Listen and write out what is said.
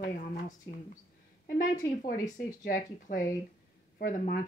Play on those teams. In 1946, Jackie played for the